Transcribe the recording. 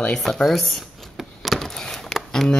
Slippers. And